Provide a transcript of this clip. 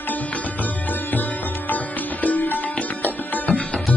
(no speech)